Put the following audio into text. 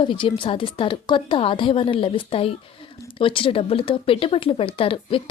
విజయం సాధిస్తారు. కొత్త ఆదాయ వనరులు లభిస్తాయి. వచ్చిన డబ్బులతో పెట్టుబడులు పెడతారు.